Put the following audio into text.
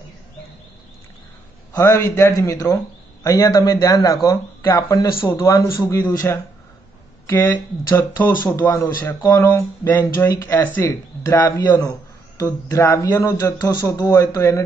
હવે વિદ્યાર્થી મિત્રો, અહીંયા તમે ધ્યાન રાખો કે આપણને શોધવાનું શું કીધું છે? કે જથ્થો શોધવાનો છે. કોનો? Benzoic acid દ્રાવ્યનો. તો દ્રાવ્યનો જથ્થો શોધવો હોય તો એને